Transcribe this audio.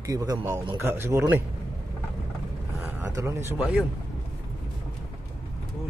Okay, baka mao man ka siguro ni. Ah, ato lang ni subayon. Oh,